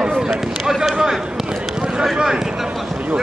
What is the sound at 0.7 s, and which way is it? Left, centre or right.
Basketball bounce, centre.